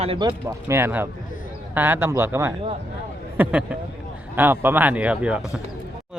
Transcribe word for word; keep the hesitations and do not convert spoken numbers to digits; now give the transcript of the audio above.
อะไรเบิดบ่ แม่นครับทหารตำรวจก็มา อ้าวประมาณนี้ครับพี่น้อง